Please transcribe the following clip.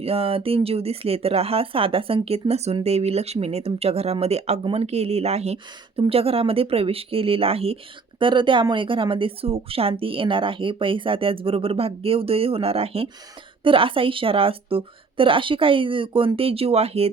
तीन जीव दिसले तर हा साधा संकेत नसून देवी लक्ष्मीने तुमच्या घरामध्ये आगमन केलेलं आहे, तुमच्या घरामध्ये प्रवेश केलेला आहे. तर त्यामुळे घरामध्ये सुख शांती येणार आहे, पैसा त्याचबरोबर भाग्योदय होणार आहे, तर असा इशारा असतो. तर असे काही कोणते जीव आहेत?